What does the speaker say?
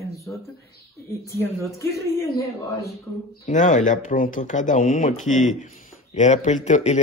Os outros, e tinha os outros que riam, né? Lógico. Não, ele aprontou cada uma que era pra ele ter. Ele